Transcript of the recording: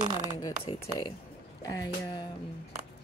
Having a good tay. I